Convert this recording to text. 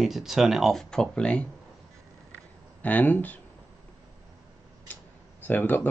Need to turn it off properly. And so we've got the